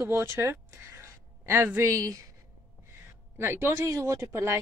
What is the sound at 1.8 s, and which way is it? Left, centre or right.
Speech, right.